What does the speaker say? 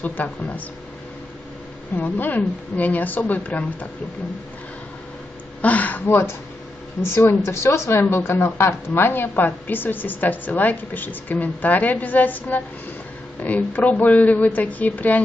Вот так у нас. Вот. Ну, я не особо прям их так люблю. Вот. На сегодня это все. С вами был канал Артмания. Подписывайтесь, ставьте лайки, пишите комментарии обязательно. И пробовали ли вы такие пряники?